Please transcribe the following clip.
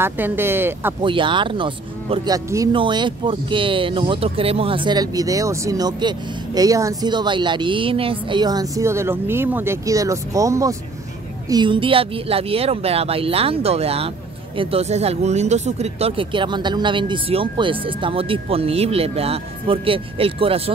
Traten de apoyarnos, porque aquí no es porque nosotros queremos hacer el video, sino que ellas han sido bailarines, ellos han sido de los mismos de aquí de los combos, y un día la vieron, ¿verdad? Bailando, ¿verdad? Entonces algún lindo suscriptor que quiera mandarle una bendición, pues estamos disponibles, ¿verdad? Porque el corazón